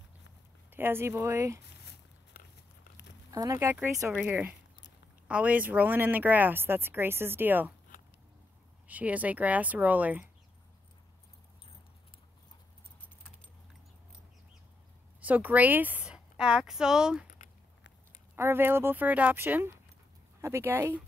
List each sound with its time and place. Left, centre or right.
0.7 s speech: right
3.3 s a sound: right
4.3 s speech: right
8.8 s speech: centre
15.1 s a woman's voice: centre
18.3 s speech: right